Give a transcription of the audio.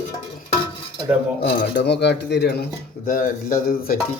Demo. Demo കാട്ടി തരികയാണ്. ഇതാ എല്ലാം അത് സെറ്റ്.